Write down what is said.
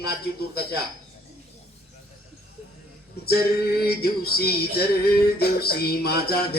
अन्नाची दुर्दशा. जर दिवशी माझा.